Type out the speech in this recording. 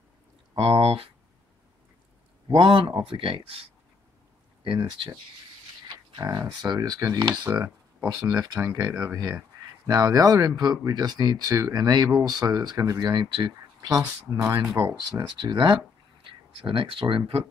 of one of the gates in this chip. So we're just going to use the bottom left-hand gate over here. Now the other input we just need to enable, so it's going to be going to plus 9 volts. Let's do that. So next door input.